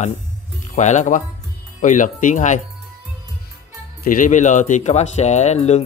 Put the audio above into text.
Mạnh, khỏe lắm các bác, uy lực tiếng hay. Thì JBL thì các bác sẽ lương.